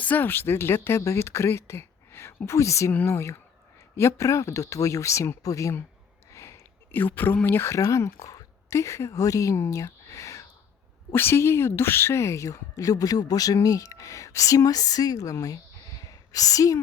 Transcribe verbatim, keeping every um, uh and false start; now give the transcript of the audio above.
Завжди для тебе відкрите, будь зі мною, я правду твою всім повім. І у променях ранку тихе горіння, усією душею люблю, Боже мій, всіма силами, всім.